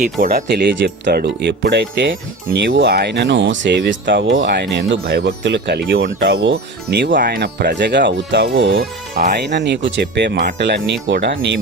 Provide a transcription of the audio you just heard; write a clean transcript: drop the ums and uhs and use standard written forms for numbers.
కూడా తెలియజెప్తాడు. ఎప్పుడైతే నీవు ఆయనను సేవిస్తావో, ఆయన యందు భయభక్తులు కలిగి ఉంటావో, నీవు ఆయన ప్రజగా అవుతావో, ఆయన నీకు చెప్పే మాటలన్నీ కూడా నీ